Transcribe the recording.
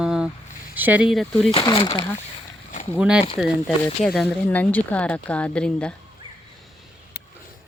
ಶರೀರ ತುರಿಸುವಂತಹ ಗುಣ ಇರ್ತದೆ ಅಂತ ಅದಕ್ಕೆ. ಅದಂದರೆ ನಂಜುಕಾರಕ. ಆದ್ದರಿಂದ.